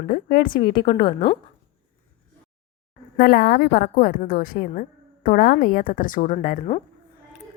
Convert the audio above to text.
മേടിച്ച് വീട്ടിൽ കൊണ്ടുവന്നു. നല്ല ആവി പറക്കുമായിരുന്നു ദോശയെന്ന്. തൊടാൻ വയ്യാത്തത്ര ചൂടുണ്ടായിരുന്നു.